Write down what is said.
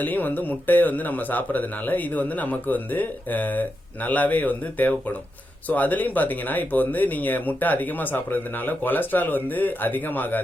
அதுலேயும் வந்து முட்டையை வந்து நம்ம சாப்பிட்றதுனால இது வந்து நமக்கு வந்து நல்லாவே வந்து தேவைப்படும். ஸோ அதுலேயும் பார்த்தீங்கன்னா இப்போ வந்து நீங்கள் முட்டை அதிகமாக சாப்பிட்றதுனால கொலஸ்ட்ரால் வந்து அதிகமாகாது.